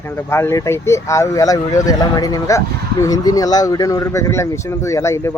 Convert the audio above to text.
ಯಾಕಂದ್ರೆ ಭಾಳ ಲೇಟ್ ಐತಿ. ಆ ಎಲ್ಲ ವೀಡಿಯೋದು ಎಲ್ಲ ಮಾಡಿ ನಿಮ್ಗೆ. ನೀವು ಹಿಂದಿನ ಎಲ್ಲ ವೀಡಿಯೋ ನೋಡಿರ್ಬೇಕ್ರಲ್ಲ, ಮಿಷಿನ್ದು ಎಲ್ಲ ಇಲ್ಲೇ.